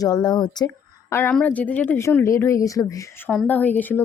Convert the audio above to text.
জল দেওয়া হচ্ছে। আর আমরা যেতে যেতে ভীষণ লেট হয়ে গেছিলো, সন্ধ্যা হয়ে গেছিলো।